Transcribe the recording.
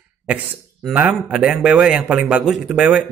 X6 ada yang BW, yang paling bagus itu BW.